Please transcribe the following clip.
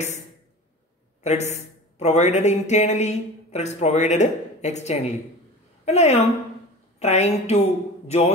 Threads provided internally, threads provided externally. When I am trying to join